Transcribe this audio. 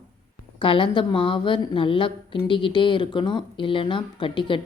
கலந்த மாவை நல்லா கிண்டிக்கிட்டே இருக்கணும், இல்லைன்னா கட்டி கட்டி.